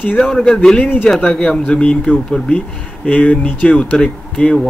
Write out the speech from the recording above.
चीज़ है और उनका दिल ही नहीं चाहता कि हम ज़मीन के ऊपर भी नीचे उतर के।